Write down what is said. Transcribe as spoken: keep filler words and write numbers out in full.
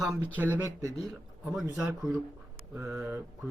Tam bir kelebek de değil ama güzel kuyruk e,